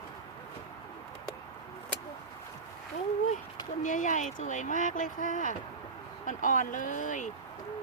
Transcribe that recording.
โอ้ยต้นนี้ใหญ่สวยมากเลยค่ะ อ่อนๆเลย